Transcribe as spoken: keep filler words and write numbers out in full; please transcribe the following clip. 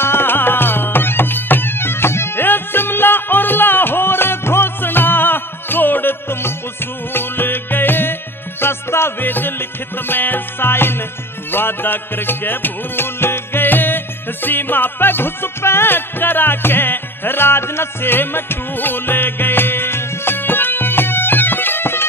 ये शिमला और लाहौर घोषणा तोड़ तुम उसूल गए, दस्तावेज लिखित में साइन वादा करके भूल गए। सीमा पे घुसपैठ करा के राज नशे में टूल गए।